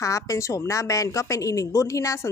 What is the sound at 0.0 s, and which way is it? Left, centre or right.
A woman's voice, left.